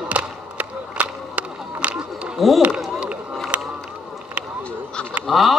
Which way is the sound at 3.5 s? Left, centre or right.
Right.